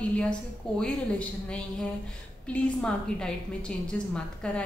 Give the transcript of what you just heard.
पीलिया से कोई रिलेशन नहीं है। प्लीज़ माँ की डाइट में चेंजेस मत कराइए।